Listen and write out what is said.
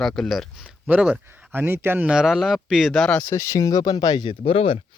Colour, बरोबर. आणि त्या नराला पेदार असं शिंग पण पाहिजेत, बरोबर.